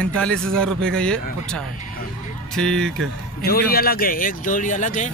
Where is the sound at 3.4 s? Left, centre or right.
Left.